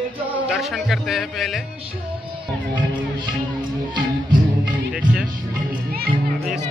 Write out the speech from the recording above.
दर्शन करते हैं पहले। देखिए अभी।